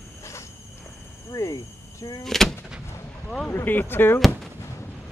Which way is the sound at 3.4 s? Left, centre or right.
Left.